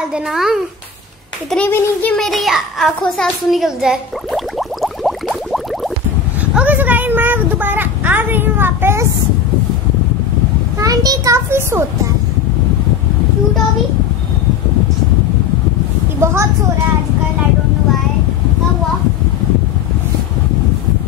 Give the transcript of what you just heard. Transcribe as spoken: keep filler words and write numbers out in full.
देना, इतनी भी नहीं कि मेरी आंखों से आंसू निकल जाए। Okay so guys, मैं दोबारा आ गई हूँ वापस। आंटी काफी सोता है, क्यूट अभी ये बहुत सो रहा है आजकल। I don't know why. क्या हुआ?